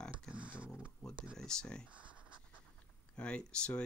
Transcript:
And what did I say? All right, so